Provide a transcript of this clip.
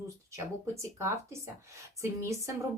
Зустріч, або поцікавтеся цим місцем роботи.